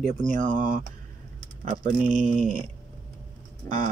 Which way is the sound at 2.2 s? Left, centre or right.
Centre.